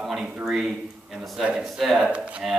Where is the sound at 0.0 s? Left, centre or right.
Centre.